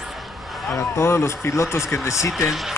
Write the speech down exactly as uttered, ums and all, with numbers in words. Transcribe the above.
Para todos los pilotos que necesiten.